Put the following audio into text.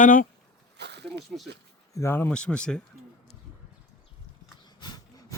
ആണോ? ഇതാണ് മുഷ്മുഷ്.